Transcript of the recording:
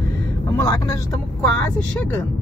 Vamos lá que nós já estamos quase chegando.